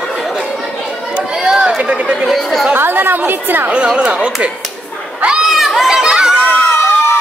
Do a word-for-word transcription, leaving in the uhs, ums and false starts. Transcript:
டக்கு டக்கு டக்கு நெக்ஸ்ட். அவ்வளவுதான், நான் முடிச்சுனா. அவ்வளவுதான் அவ்வளவுதான். ஓகே.